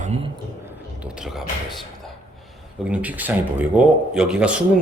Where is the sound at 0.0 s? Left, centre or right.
Right.